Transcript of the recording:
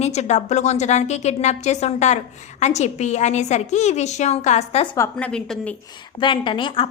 నుంచి డబ్బులు కొంచడానికి కిడ్నాప్ చేసి ఉంటారు అని చెప్పి అనేసరికి ఈ విషయం కాస్త స్వప్న వింటుంది. వెంటనే ఆ